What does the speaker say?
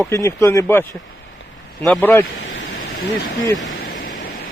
Поки ніхто не бачить, набрати мішки.